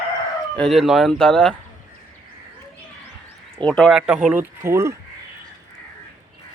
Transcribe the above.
এই যে নয়নতারা, ওটাও একটা হলুদ ফুল।